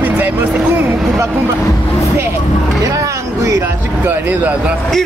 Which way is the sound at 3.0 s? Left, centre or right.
Right.